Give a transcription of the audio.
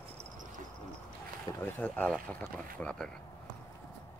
Otra vez a la zarza con la perra.